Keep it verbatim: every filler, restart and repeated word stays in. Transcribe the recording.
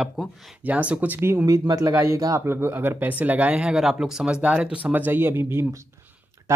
आपको यहाँ से कुछ भी उम्मीद मत लगाइएगा। आप लोग अगर पैसे लगाए हैं, अगर आप लोग समझदार हैं तो समझ जाइए, अभी भी।